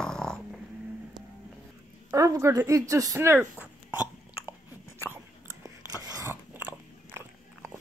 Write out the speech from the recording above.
I'm gonna eat the snake.